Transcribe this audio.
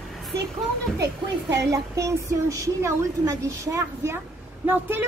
Secondo te questa è la pensioncina ultima di Cervia? No, te lo